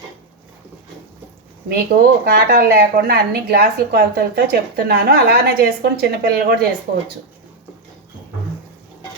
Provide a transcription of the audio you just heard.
మీకు కాటాలు లేకుండా అన్ని గ్లాసుల కొలతలతో చెప్తున్నాను. అలానే చేసుకొని చిన్నపిల్లలు కూడా చేసుకోవచ్చు.